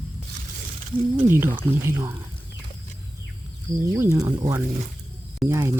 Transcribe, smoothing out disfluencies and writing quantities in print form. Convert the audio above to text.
โอ้ย นี่ดอกหนึ่งพี่น้อง โอ้ย ยังอ่อนๆ อยู่ ยาย